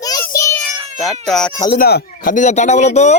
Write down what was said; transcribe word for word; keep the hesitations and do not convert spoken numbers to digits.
Tata. Khalida, Khadija, tata বলো তো।